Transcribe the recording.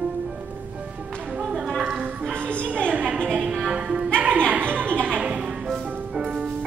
今度はカシシという楽器になります。中には木の実が入ってます。